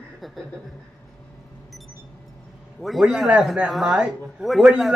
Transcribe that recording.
What are you laughing at, Mike? What are you